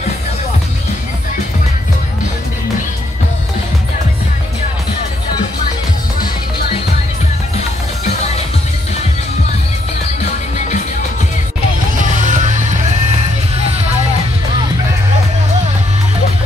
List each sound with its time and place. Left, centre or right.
12.0 s music: right